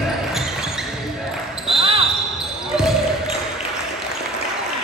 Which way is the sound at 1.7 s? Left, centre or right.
Centre.